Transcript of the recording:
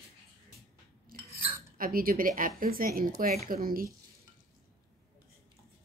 अब ये जो मेरे एप्पल्स हैं इनको ऐड करूँगी।